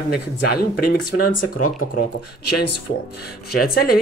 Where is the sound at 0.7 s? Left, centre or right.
Left.